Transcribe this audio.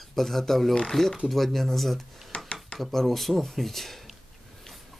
Подготавливал клетку 2 дня назад к опоросу. Видите.